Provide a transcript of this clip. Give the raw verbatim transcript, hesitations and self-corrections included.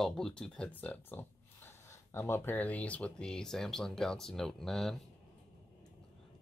Bluetooth headset. So I'm gonna pair these with the Samsung Galaxy Note nine.